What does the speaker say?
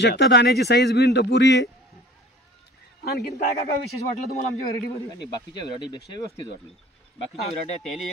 शकता दाण्याची साईज बिन टपुरी आहे. आणखीन काय काय काय विशेष वाटलं तुम्हाला आमच्या व्हरायटीमध्ये? आणि बाकीच्या व्हरायटीपेक्षा व्यवस्थित वाटली. बाकीच्या व्हरायटी त्याला.